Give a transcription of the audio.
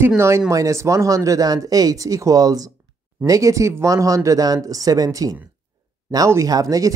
9 minus 108 equals negative 117. Now we have negative